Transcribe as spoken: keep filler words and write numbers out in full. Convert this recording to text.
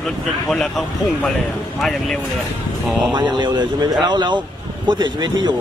รถจนพ้นแล้วเขาพุ่งมาเลยมาอย่างเร็วเลย ออกมาอย่างเร็วเลยใช่ไหมแล้วแล้วผู้เสียชีวิตที่อยู่